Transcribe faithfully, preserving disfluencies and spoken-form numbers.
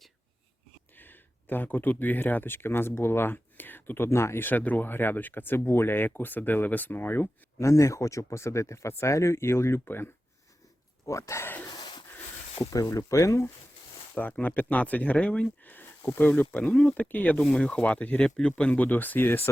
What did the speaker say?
Так, отут дві грядочки. У нас була тут одна і ще друга грядочка цибуля, яку садили весною. На них хочу посадити фацелію і люпин. От. Купив люпину. Так, на п'ятнадцять гривень купив люпину. Ну, такий, я думаю, хватить. Люпин буду.